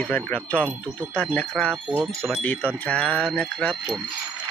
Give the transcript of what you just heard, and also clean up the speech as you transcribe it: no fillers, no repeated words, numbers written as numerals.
แฟนคลับช่องทุกท่านนะครับผมสวัสดีตอนเช้านะครับผม